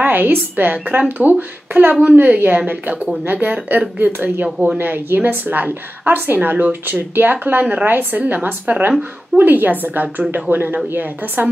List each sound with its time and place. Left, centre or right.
0.0 s a sound: right
0.6 s speech: right
4.5 s speech: centre
4.7 s speech: right